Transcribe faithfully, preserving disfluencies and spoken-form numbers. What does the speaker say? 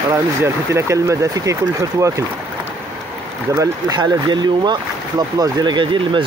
راه مزيان، حيت الا كان الماء دافي كيكون الحوت واكل. دابا الحالة ديال اليوم في la plage ديال اكادير الماء.